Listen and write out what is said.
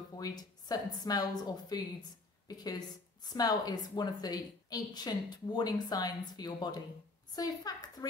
Avoid certain smells or foods, because smell is one of the ancient warning signs for your body. So fact 3.